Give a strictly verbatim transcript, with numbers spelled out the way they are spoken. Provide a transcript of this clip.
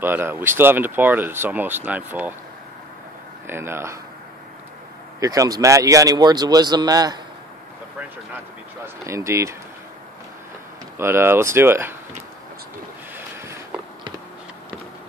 But uh, we still haven't departed. It's almost nightfall. And uh, here comes Matt. You got any words of wisdom, Matt? The French are not to be trusted. Indeed. But uh, let's do it. Absolutely.